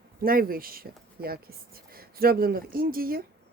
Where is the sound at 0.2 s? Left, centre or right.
Right.